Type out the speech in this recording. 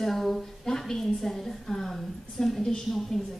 So that being said, some additional things I